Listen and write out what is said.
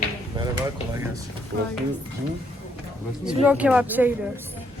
Merhaba, kolay gelsin. Şimdi o kebapçıya gidiyoruz.